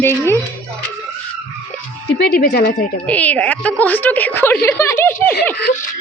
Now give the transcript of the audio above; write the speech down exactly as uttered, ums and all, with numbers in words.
দেখি, টিপে টিপে চালাচ্ছে এটা। এই এত কষ্ট কে করবে?